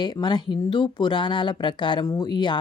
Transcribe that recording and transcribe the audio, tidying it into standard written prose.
మన హిందూ పురాణాల ప్రకారము ఈ